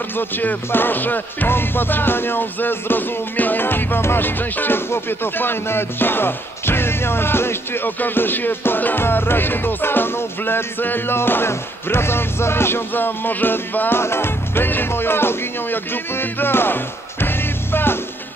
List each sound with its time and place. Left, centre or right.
0.1 s speech: left
0.7 s music: left